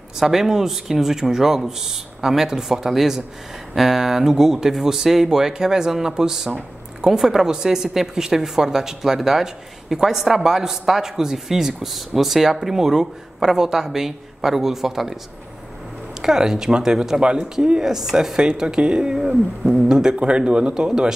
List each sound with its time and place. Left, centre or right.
0.2 s speech: centre
16.2 s speech: centre